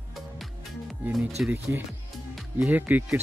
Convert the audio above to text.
ये नीचे देखिए, ये है क्रिकेट।